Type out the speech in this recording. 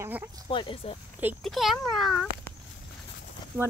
What is it? Take the camera. What?